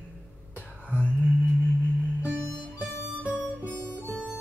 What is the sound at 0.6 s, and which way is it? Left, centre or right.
Whispering, left.